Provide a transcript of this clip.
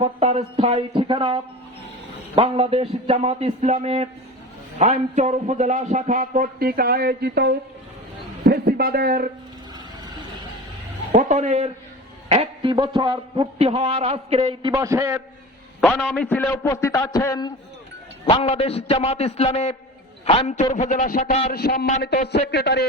নিরাপত্তার স্থায়ী ঠিকানা বাংলাদেশ জামাত ইসলামের হাইমচর উপজেলা শাখা কর্তৃক আয়োজিত ফেসিবাদের পতনের একটি বছর পূর্তি হওয়ার আজকের এই দিবসে গণমিছিলে উপস্থিত আছেন বাংলাদেশ জামাত ইসলামী হাইমচর উপজেলা শাখার সম্মানিত সেক্রেটারি।